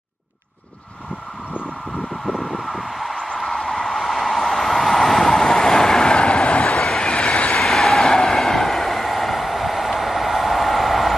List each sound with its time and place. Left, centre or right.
2.2 s vehicle: centre
3.3 s a sound: centre
4.0 s vehicle: centre
6.1 s train: left
7.6 s vehicle: centre
8.0 s vehicle: left; by 11.1 s centre